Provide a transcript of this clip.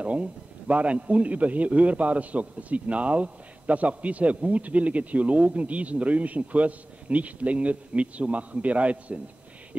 War ein unüberhörbares Signal, dass auch bisher gutwillige Theologen diesen römischen Kurs nicht länger mitzumachen bereit sind.